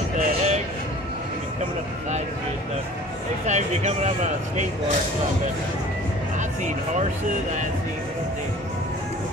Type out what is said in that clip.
The heck? Be coming up the side street stuff. Next time you'll be coming up on a skateboard or something. I seen horses, I seen.